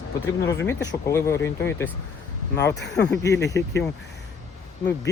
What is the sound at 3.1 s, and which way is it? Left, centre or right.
Speech, centre.